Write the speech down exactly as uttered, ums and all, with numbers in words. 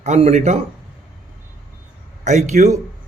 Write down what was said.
On பண்ணிட்டோம். IQ.